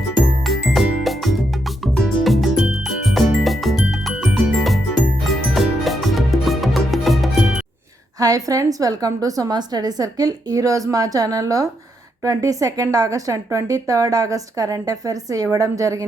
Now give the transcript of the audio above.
Hi friends, welcome to Suma Study Circle. ఈరోజు మా ఛానల్లో 22nd August and 23rd August current affairs ఇవ్వడం జరిగింది.